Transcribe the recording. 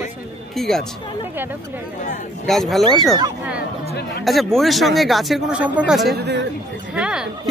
কি গাছ? গাছ ভালোবাসো? আচ্ছা, বইয়ের সঙ্গে গাছের কোনো সম্পর্ক আছে? হ্যাঁ।